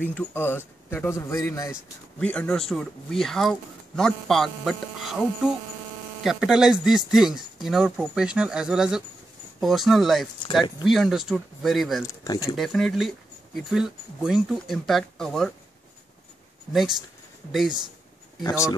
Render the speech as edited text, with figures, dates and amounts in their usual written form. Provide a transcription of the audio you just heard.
To us, that was very nice. We understood we have not parked, but how to capitalize these things in our professional as well as a personal life, that we understood very well. Thank you. And definitely it will going to impact our next days in our